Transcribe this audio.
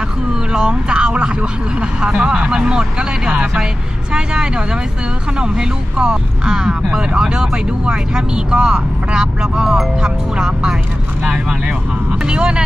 คือร้องจะเอาหลายวันแล้วนะคะ ก็มันหมดก็เลยเดี๋ยวจะไปใช่เดี๋ยวจะไปซื้อขนมให้ลูกก่อนเปิดออเดอร์ไปด้วย ถ้ามีก็รับแล้วก็ทำธุระไปนะคะ ได้วันแล้วค่ะ วันนี้วัน